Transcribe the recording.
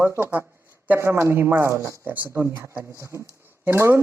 मळतो का त्याप्रमाणे हे मळावं लागतं असं दोन्ही हाताने धरून. हे मळून.